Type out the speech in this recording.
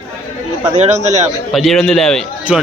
1750. 1750. చూడండి.